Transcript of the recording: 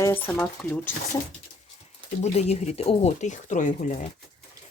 Сама включиться і буде їх гріти. Ого, ти їх троє гуляє.